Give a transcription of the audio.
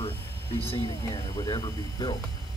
Be seen again, it would ever be built.